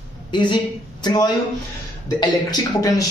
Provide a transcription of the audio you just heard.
Easy. څنګه وایو؟ The electric potential.